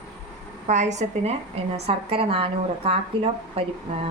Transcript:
പായസത്തിന് പിന്നെ ശർക്കര 400, 1/4 കിലോ.